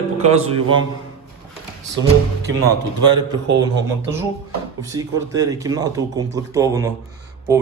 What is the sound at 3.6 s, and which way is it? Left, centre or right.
Speech, centre.